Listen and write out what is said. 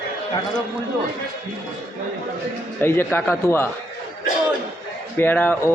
এই যে কাকাতুয়া, পেয়ারা ও।